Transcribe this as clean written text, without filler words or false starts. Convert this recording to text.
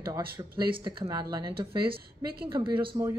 DOS replaced the command line interface, making computers more